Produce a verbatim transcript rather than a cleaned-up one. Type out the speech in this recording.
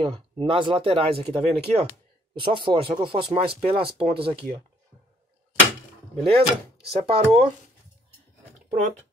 Ó, nas laterais aqui, tá vendo aqui, ó? Eu só forço, só que eu forço mais pelas pontas aqui, ó. Beleza? Separou. Pronto.